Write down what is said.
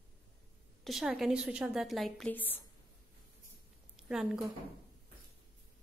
Tushar, can you switch off that light, please? Run, go.